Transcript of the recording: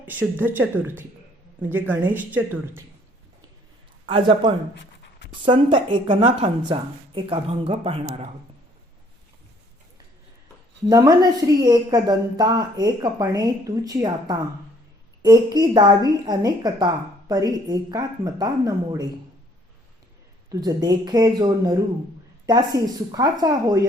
शुद्ध चतुर्थी म्हणजे गणेश चतुर्थी. आज आपण संत एकनाथांचा एक अभंग पाहणार आहोत. नमन श्री एकदंता एकपणे तुची आता, एकी दावी अनेकता परी एकात्मता न मोडे. तुझ देखे जो नरू त्यासी सुखाचा होय.